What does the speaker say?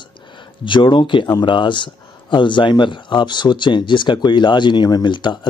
जोड़ों के अमराज, अल्जाइमर, आप सोचें जिसका कोई इलाज ही नहीं हमें मिलता।